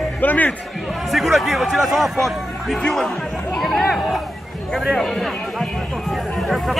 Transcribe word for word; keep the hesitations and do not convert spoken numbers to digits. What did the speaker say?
Dona Mirtz, segura aqui, eu vou tirar só uma foto. Me filma aqui. Gabriel! Gabriel!